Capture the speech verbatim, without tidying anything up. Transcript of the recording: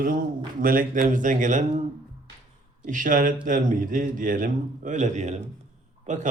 Meleklerimizden gelen işaretler miydi diyelim, öyle diyelim. Bakalım.